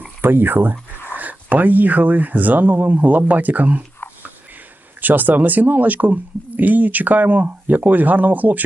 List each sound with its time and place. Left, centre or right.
0.2 s speech: right
4.0 s a sound: left
4.9 s speech: right